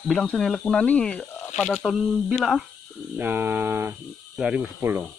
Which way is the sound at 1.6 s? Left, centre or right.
Centre.